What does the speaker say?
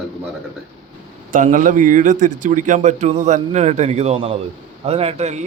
നൽകുമാറാകട്ടെ. തങ്ങളുടെ വീട് തിരിച്ചു പിടിക്കാൻ പറ്റുമെന്ന് തന്നെയായിട്ട് എനിക്ക് തോന്നണത്. അതിനായിട്ട്.